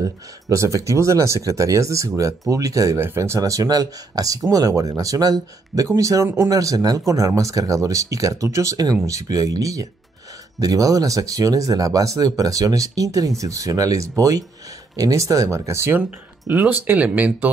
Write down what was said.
Los efectivos de las Secretarías de Seguridad Pública y de la Defensa Nacional, así como de la Guardia Nacional, decomisaron un arsenal con armas, cargadores y cartuchos en el municipio de Aguililla. Derivado de las acciones de la Base de Operaciones Interinstitucionales BOI en esta demarcación, los elementos